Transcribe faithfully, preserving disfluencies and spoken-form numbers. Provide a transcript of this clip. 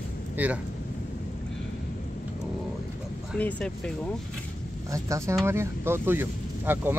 Mira. Uy, papá. Ni se pegó. Ahí está, señora María. Todo tuyo. A comer.